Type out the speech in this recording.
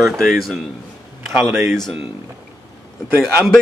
Birthdays and holidays and things. I'm big.